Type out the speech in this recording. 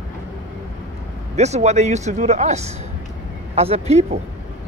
This is what they used to do to us as a people.